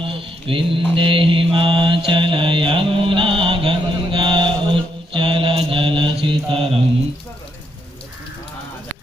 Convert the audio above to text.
Vindhya Himachal Yamuna Ganga Uchchal जलधि तरंग.